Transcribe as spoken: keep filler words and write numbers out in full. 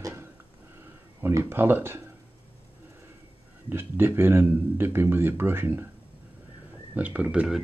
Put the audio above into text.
On your palette, just dip in and dip in with your brush, and let's put a bit of a